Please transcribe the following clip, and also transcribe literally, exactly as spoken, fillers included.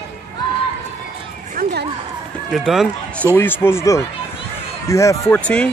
I'm done. You're done? So what are you supposed to do? You have fourteen?